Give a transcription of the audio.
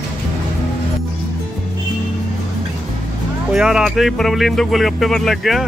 तो यार आते ही प्रवलीन तो गोलगप्पे पर लग गया।